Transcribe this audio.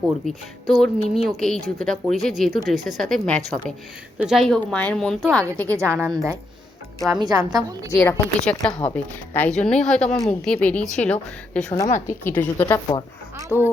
পরবি। তো ওর মিমি ওকে এই জুতোটা পরিয়েছে, যেহেতু ড্রেসের সাথে ম্যাচ হবে। তো যাই হোক, মায়ের মন তো আগে থেকে জানান দেয়, তো আমি জানতাম যে এরকম কিছু একটা হবে, তাই জন্যই হয়তো আমার মুখ দিয়ে বেরিয়েছিল যে সোনামা তুই কিটো জুতোটা পর। তো।